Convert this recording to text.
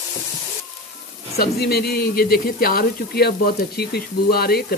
सब्ज़ी मेरी ये देखें तैयार हो चुकी है, बहुत अच्छी खुशबू आ रही है।